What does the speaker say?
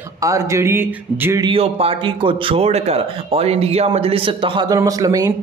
RJD JDU party को छोड़कर all India मजलिस इत्तेहादुल मुस्लिमीन।